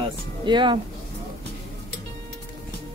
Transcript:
Ja.